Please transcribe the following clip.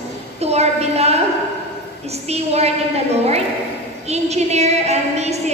To our beloved steward in the Lord, Engineer Almise.